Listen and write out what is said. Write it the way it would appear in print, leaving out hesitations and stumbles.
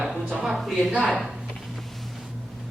คุณสามารถเปลี่ยนได้